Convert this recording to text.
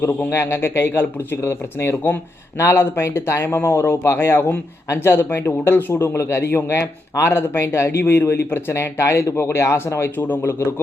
இருக்குங்க. அங்கங்கே கை கால் பிடிச்சிக்கிறது பிரச்சனை இருக்கும். நாலாவது பாயிண்ட்டு தாய்மாமா உறவு பகையாகும். அஞ்சாவது பாயிண்ட் உடல் சூடு உங்களுக்கு அதிகங்க. ஆறாவது பாயிண்ட் அடிவயிறு வலி பிரச்சனை, டாய்லெட் போகக்கூடிய ஆசன வாய் சூடு உங்களுக்கு இருக்கும்.